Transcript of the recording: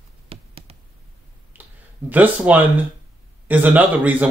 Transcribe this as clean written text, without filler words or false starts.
This one is another reason